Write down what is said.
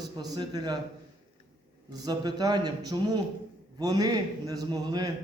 Спасителя з запитанням, чому вони не змогли.